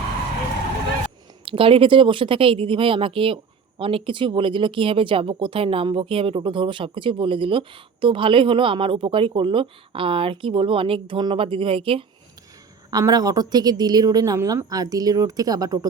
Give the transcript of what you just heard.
গাড়ির ভেতরে বসে থাকা এই দিদিভাই আমাকে অনেক কিছুই বলে দিল, কীভাবে যাব, কোথায় নামবো, কীভাবে টোটো ধরবো, সব কিছুই বলে দিল। তো ভালোই হলো, আমার উপকারই করলো। আর কি বলবো, অনেক ধন্যবাদ দিদিভাইকে। আমরা অটোর থেকে দিল্লি রোডে নামলাম, আর দিল্লি রোড থেকে আবার টোটো।